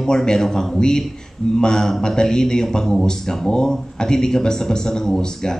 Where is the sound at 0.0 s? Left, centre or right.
Centre.